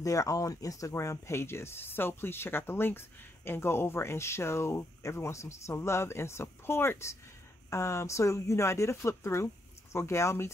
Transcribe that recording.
Their own Instagram pages. So please check out the links and go over and show everyone some love and support. So, you know, I did a flip through for Gal Meets.